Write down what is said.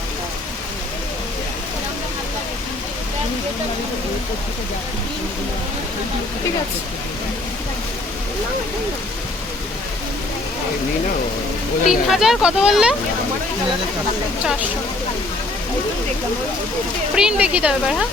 ঠিক আছে। 3000 কত বললে? 400। প্রিন্ট দেখিয়ে দাও এবার। হ্যাঁ।